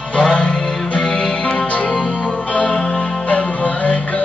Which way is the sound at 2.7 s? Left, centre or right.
Centre.